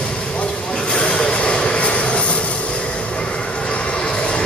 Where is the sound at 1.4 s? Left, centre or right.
Left.